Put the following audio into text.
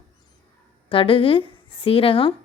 கடுகு, சீரகம்.